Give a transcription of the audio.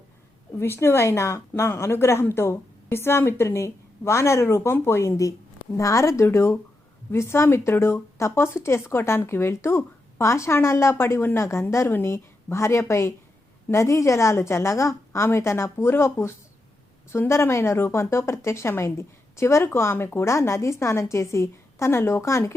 విష్ణువైన నా అనుగ్రహంతో విశ్వామిత్రుని వానర రూపం పోయింది. నారదుడు విశ్వామిత్రుడు తపస్సు చేసుకోవటానికి వెళ్తూ పాషాణంలా పడి ఉన్న గంధర్వుని భార్యపై నదీ జలాలు చల్లగా ఆమె తన పూర్వపు సుందరమైన రూపంతో ప్రత్యక్షమైంది. చివరకు ఆమె కూడా నదీ స్నానం చేసి తన లోకానికి.